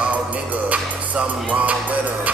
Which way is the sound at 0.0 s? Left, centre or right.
Centre.